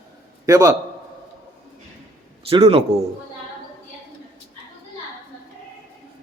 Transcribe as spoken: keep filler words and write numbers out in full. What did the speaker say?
ते बघ, चिडू नको.